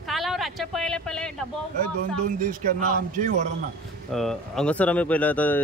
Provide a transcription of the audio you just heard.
काल हांव रातचें पळयलें पळय डबो. दोन दोन दीस केन्ना आमचीय व्हरना. हांगासर आमी पळयलें आतां.